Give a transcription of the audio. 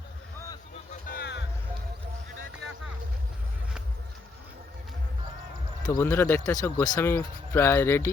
তো বন্ধুরা দেখতে পাচ্ছ গোস্বামী প্রায় রেডি।